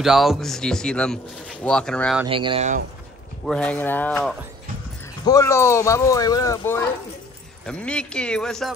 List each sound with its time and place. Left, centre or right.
0.0 s a man's voice: centre
2.2 s speech: centre
3.4 s a man's voice: centre